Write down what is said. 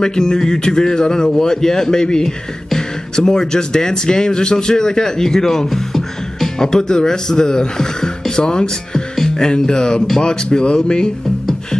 Making new YouTube videos. I don't know what yet. Maybe some more Just Dance games or some shit like that. You could I'll put the rest of the songs and box below me.